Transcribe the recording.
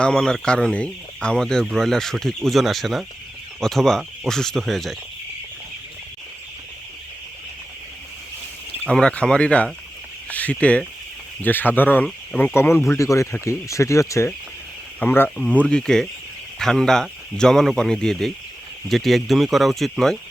মানার কারণেই আমাদের ব্রয়লার সঠিক ওজন আসে না অথবা অসুস্থ হয়ে যায়। আমরা খামারিরা শীতে যে সাধারণ এবং কমন ভুলটি করে থাকি সেটি হচ্ছে আমরা মুরগিকে ঠান্ডা জমানো পানি দিয়ে দেই, যেটি একদমই করা উচিত নয়।